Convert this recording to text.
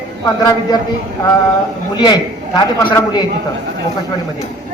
15 विद्यार्थी मुली आहेत, 10 ते 15 मुली आहेत तिथं मोकाशवाडीमध्ये.